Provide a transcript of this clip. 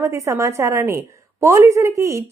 సమాచారాన్ని పోలీసులకి.